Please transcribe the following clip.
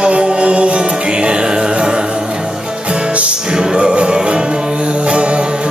Again, still loving you.